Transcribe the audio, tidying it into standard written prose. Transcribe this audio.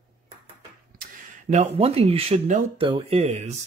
Now, one thing you should note, though, is